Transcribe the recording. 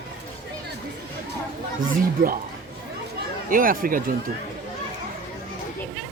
Zebra, এও আফ্রিকার জন্তু।